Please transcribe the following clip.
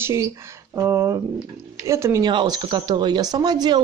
Это минералочка, которую я сама делала.